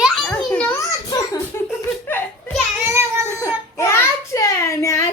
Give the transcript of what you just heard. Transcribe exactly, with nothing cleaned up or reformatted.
Action.